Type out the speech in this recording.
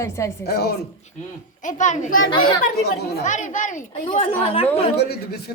এখন এই পারবি পারবি পারবি পারবি। বিস্কুট।